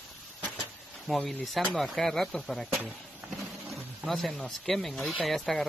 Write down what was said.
Movilizando a cada rato para que no se nos quemen. Ahorita ya está agarrando.